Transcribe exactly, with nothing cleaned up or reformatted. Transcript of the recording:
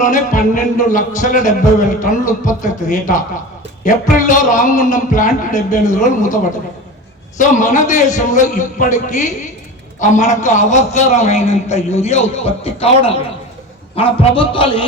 పన్నెండు లక్షల డెబ్బై వేల టన్నులు ఉత్పత్తి అవుతుంది ఏటా. ఏప్రిల్లో రామగుండం ప్లాంట్ డెబ్బై ఎనిమిది రోజులు మూతపడ్డది. సో మన దేశంలో ఇప్పటికీ మనకు అవసరమైనంత యూరియా ఉత్పత్తి కావడం లేదు. మన ప్రభుత్వాలు.